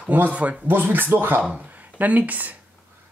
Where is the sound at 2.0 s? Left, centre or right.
Right.